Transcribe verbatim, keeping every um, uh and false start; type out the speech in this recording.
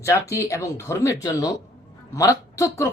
জাতি এবং ধর্মের জন্য মারাত্মক।